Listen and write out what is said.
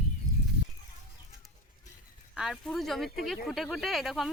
আর পুরো জমির থেকে খুঁটে খুঁটে এরকম।